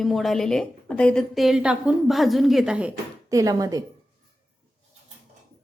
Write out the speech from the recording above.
मोड आलेले. आता इथे तेल टाकून भाजून घेत आहे तेलामध्ये.